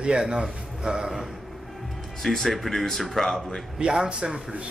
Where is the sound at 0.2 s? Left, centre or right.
Right.